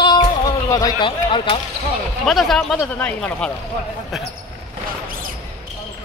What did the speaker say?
ファウルはないか、あるか。まださ、まださない、今のファウル。